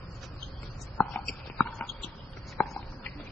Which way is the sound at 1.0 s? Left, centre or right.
Left.